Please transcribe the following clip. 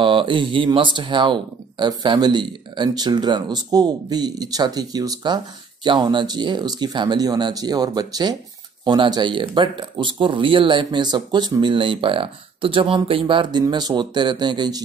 He must have a family and children. उसको भी इच्छा थी कि उसका क्या होना चाहिए, उसकी फैमिली होना चाहिए और बच्चे होना चाहिए, बट उसको रियल लाइफ में सब कुछ मिल नहीं पाया। तो जब हम कई बार दिन में सोचते रहते हैं कई।